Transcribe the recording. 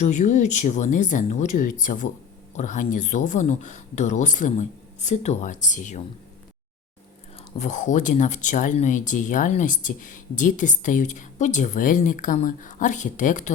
Жуючи, вони занурюються в організовану дорослими ситуацію. В ході навчальної діяльності діти стають будівельниками, архітекторами.